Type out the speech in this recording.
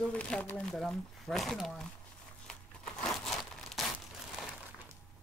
Still recovering, but I'm pressing on.